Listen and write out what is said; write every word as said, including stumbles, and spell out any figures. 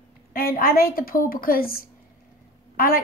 And I made the pool because I like